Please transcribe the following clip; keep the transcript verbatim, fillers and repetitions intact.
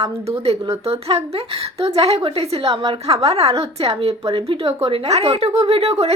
আম, দুধ এগুলো তো থাকবে। তো যাই হোক, ওটাই ছিল আমার খাবার। আর হচ্ছে আমি এরপরে ভিডিও করি না, তো এটুকু ভিডিও করে।